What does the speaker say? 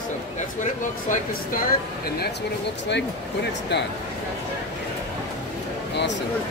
So that's what it looks like to start, and that's what it looks like when it's done. Awesome.